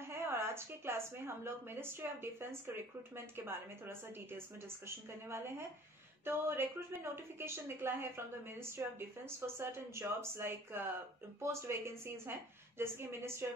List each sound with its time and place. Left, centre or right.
0.0 s a woman's voice: right
3.3 s a woman's voice: right
6.2 s a woman's voice: right